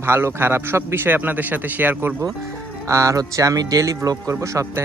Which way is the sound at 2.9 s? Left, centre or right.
Right.